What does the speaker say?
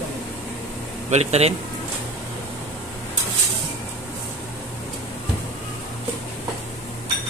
Balik na rin.